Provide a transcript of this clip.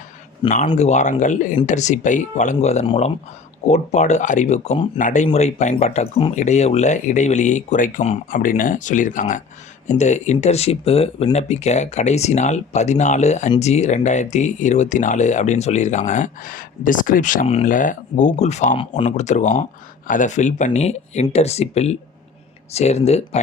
4 வாரங்கள் இன்டர்ன்ஷிப்பை வழங்குவதன் மூலம் கோட்பாடு அறிவுக்கும் நடைமுறை பயன்பாட்டுக்கும் இடையே உள்ள இடைவெளியை குறைக்கும் அப்படின்னு சொல்லியிருக்காங்க. இந்த இன்டர்ன்ஷிப்பு விண்ணப்பிக்க கடைசி நாள் 14/5/2024 அப்படின்னு சொல்லியிருக்காங்க. டிஸ்கிரிப்ஷனில் கூகுள் ஃபார்ம் ஒன்று கொடுத்துருக்கோம். அதை ஃபில் பண்ணி இன்டர்ன்ஷிப்பில் சேர்ந்து.